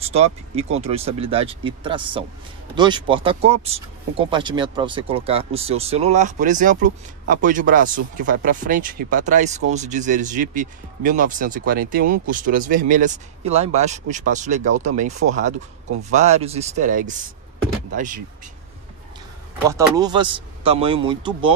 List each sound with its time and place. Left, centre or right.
0.0 s speech: centre
19.7 s speech: centre